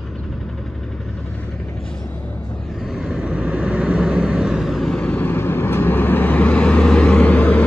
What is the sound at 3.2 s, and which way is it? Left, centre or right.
Vehicle, centre.